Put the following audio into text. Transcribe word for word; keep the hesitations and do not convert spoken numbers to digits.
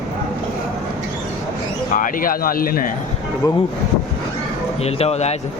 गाडी काय अजून आलेली नाही, तर बघू, येईल तेव्हा जायचं.